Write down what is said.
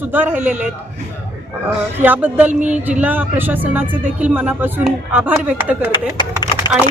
सुद्धा राहिलेले आहेत. याबद्दल मी जिल्हा प्रशासनाचे देखील मनापासून आभार व्यक्त करते आणि.